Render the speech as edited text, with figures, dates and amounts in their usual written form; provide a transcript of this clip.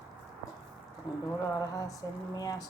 Duro arahas en mias.